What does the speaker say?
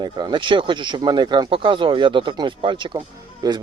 Екран. Якщо я хочу, щоб в мене екран показував, я доторкнусь пальчиком. І ось.